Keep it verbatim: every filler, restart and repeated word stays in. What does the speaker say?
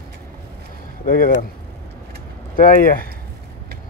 Look at them. Tell you.